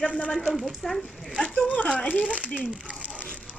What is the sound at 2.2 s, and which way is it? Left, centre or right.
Speech, right.